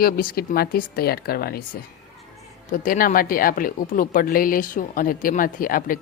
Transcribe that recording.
બિસ્કિટમાંથી જ તૈયાર કરવાની છે. તો તેના માટે આપણે ઉપલું પડ લઈ લઈશું અને તેમાંથી આપણે